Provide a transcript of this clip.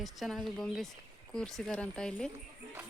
ಎಷ್ಟು ಚೆನ್ನಾಗಿ ಬೊಂಬೆ ಕೂರಿಸಿದಾರಂತ ಇಲ್ಲಿ.